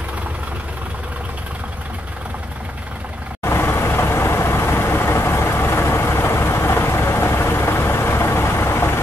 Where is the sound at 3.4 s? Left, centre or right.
Left.